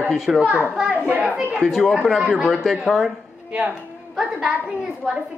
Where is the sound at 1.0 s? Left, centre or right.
Right.